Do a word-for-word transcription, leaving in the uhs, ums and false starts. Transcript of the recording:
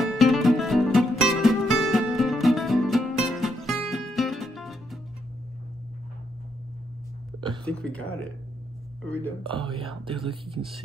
I think we got it. Are we done? Oh yeah, dude, look, you can see.